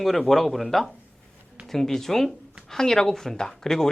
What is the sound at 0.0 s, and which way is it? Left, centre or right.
A man's voice, centre.